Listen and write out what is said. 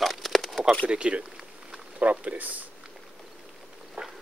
捕獲できるトラップです。